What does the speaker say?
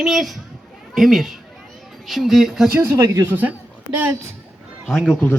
Emir. Emir. Şimdi kaçıncı sınıfa gidiyorsun sen? 4. Hangi okulda?